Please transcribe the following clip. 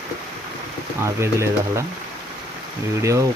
ఆపేది లేదు అసలు వీడియో.